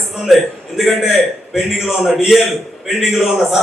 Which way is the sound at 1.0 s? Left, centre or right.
Centre.